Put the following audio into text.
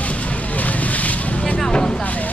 这个50个。